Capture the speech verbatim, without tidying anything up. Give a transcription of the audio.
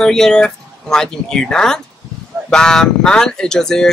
گرفت، اومدیم ایرلند و من اجازه.